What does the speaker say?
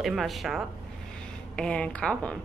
In my shop and cop them.